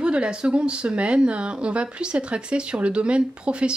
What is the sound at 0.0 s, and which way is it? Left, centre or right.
Speech, right.